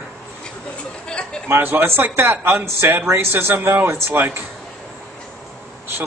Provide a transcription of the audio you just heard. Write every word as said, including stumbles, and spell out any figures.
Might as well. It's like that unsaid racism, though. It's like, she'll